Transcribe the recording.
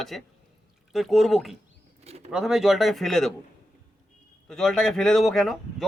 আছে। তো করবো কি, প্রথমে জলটাকে ফেলে দেবো। তো জলটাকে ফেলে দেবো কেন?